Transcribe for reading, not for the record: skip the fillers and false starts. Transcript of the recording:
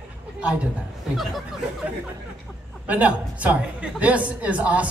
I did that. Thank you. But no, sorry. This is awesome.